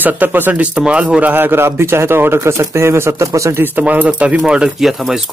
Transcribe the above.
70% इस्तेमाल हो रहा है, अगर आप भी चाहे तो ऑर्डर कर सकते हैं। मैं 70% इस्तेमाल होता तभी मैं ऑर्डर किया था मैं इसको।